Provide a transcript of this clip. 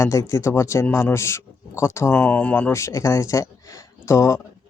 দেখতেই তো পাচ্ছেন মানুষ, কত মানুষ এখানে এসেছে। তো।